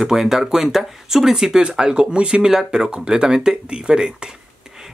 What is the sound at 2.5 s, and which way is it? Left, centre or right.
Speech, centre.